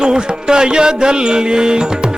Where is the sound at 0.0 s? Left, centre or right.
Right.